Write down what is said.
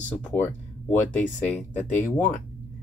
Support what they say that they want.